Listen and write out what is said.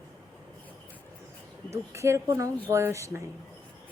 দুঃখের কোনো বয়স নাই।